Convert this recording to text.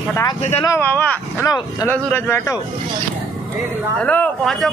फटाक से चलो बाबा, चलो चलो सूरज बैठो, चलो पहुंचो।